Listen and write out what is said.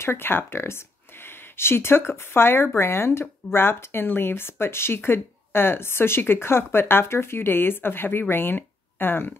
her captors. She took firebrand wrapped in leaves, but so she could cook. But after a few days of heavy rain,